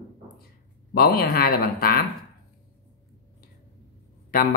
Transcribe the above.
4 nhân 2 là bằng 8.